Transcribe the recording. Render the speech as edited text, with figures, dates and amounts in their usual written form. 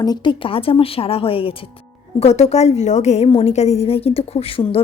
অনেকটাই কাজ আমার সারা হয়ে গেছে। গতকাল ভ্লগে মনিকা দিদিভাই কিন্তু খুব সুন্দর।